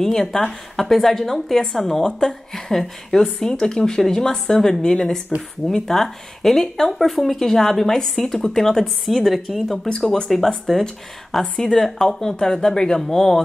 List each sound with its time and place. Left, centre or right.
0.0 s speech: centre
8.8 s a woman's voice: centre
9.8 s speech: centre